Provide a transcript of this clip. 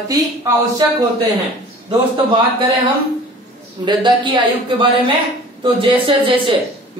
अति आवश्यक होते हैं। दोस्तों बात करें हम मृदा की आयु के बारे में, तो जैसे जैसे